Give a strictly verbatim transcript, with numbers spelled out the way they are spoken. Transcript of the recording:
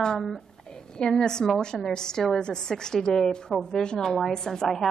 Um, in this motion, there still is a sixty-day provisional license. I have.